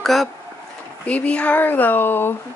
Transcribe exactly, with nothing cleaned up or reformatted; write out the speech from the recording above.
Up, baby Harlow.